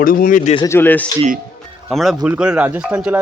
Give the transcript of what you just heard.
মরুভূমির দেশে চলে এসেছি আমরা, ভুল করে রাজস্থান চলে।